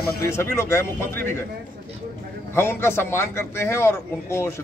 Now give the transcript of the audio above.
मंत्री सभी लोग गए, मुख्यमंत्री भी गए। हम उनका सम्मान करते हैं और उनको।